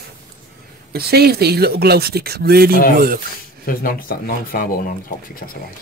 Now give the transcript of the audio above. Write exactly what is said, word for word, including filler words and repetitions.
And see if these little glow sticks really Oh. work. So it's non, non-flammable, non-toxic, that's right.